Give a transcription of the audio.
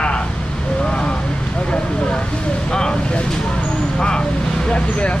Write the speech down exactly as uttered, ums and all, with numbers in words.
啊。啊。啊。啊。